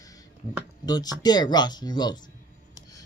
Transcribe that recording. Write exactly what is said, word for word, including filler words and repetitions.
Don't you dare Ross Rosie.